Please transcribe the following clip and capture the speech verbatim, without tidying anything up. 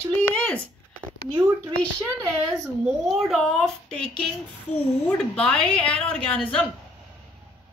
Actually is. Nutrition is mode of taking food by an organism.